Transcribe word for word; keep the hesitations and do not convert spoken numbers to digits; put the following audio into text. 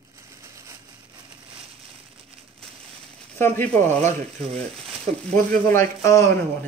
Some people are allergic to it. Some boys girls are like, oh, I don't want